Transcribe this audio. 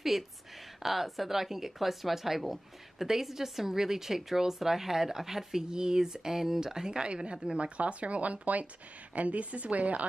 fits so that I can get close to my table. But these are just some really cheap drawers that I've had for years, and I think I even had them in my classroom at one point. And this is where I